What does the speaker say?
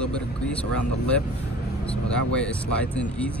Little bit of grease around the lip so that way it slides in easy.